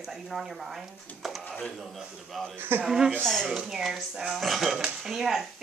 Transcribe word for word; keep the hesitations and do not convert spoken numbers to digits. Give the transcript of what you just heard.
Is that even on your mind? Nah, I didn't know nothing about it. Oh, well, I said it in here, so. And you had.